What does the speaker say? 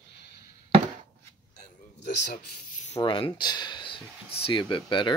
And move this up front so you can see a bit better.